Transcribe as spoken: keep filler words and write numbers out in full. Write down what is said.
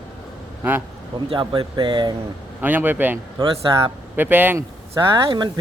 ฮะ ผมจะเอาไปแปลง เอายังไปแปลง โทรศัพท์ ไปแปลง ใช่มัน